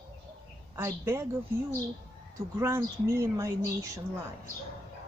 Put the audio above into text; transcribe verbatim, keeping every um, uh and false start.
I beg of you to grant me and my nation life.